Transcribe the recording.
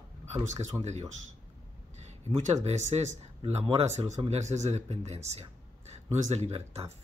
a los que son de Dios. Y muchas veces el amor hacia los familiares es de dependencia, no es de libertad.